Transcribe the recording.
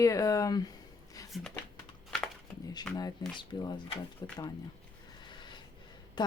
Я ще навіть не встигла задати питання.